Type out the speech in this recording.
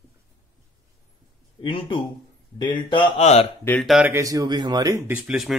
Into delta R. Delta R कैसी होगी हमारी? डिस्प्लेसमेंट।